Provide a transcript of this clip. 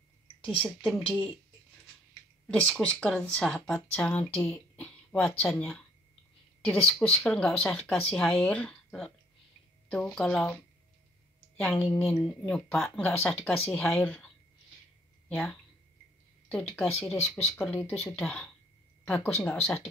Di steam di rice cooker sahabat, jangan di wajannya. Di rice cooker nggak usah dikasih air. Tuh kalau yang ingin nyoba nggak usah dikasih air ya. Itu dikasih rice cooker itu sudah bagus, nggak usah.